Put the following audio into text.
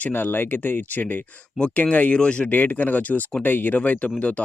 చిన్న లైక్ అయితే ఇచ్చేయండి. ముఖ్యంగా ఈరోజు డేట్ కనుక చూసుకుంటే 29వ.